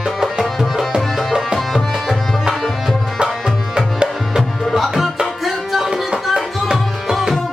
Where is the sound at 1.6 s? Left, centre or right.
Centre.